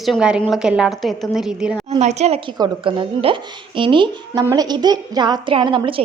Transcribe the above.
കാര്യങ്ങളൊക്കെ എല്ലായിടത്തും എത്തുന്ന രീതിയിൽ നന്നായിട്ട് ഇളക്കി കൊടുക്കുന്നുണ്ട്. ഇനി നമ്മൾ ഇത് രാത്രിയാണ് നമ്മൾ.